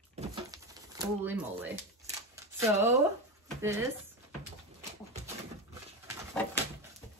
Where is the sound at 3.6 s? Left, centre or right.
Centre.